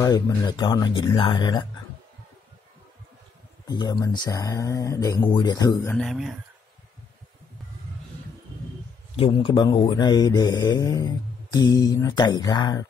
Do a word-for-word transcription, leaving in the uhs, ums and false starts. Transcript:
Rồi mình là cho nó dính lại rồi đó. Bây giờ mình sẽ để nguội để thử anh em nhé. Dùng cái bằng ủi này để chi nó chảy ra.